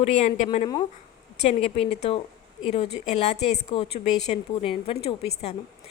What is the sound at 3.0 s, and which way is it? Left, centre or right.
A woman's voice, left.